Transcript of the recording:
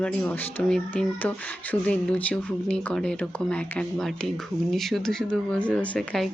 বাড়ি অষ্টমীর দিন তো শুধু লুচি ঘুগনি করে, এরকম এক এক বাটি ঘুগনি শুধু শুধু বসে বসে খাই।